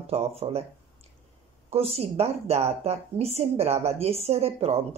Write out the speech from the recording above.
Pantofole. Così bardata mi sembrava di essere pronta.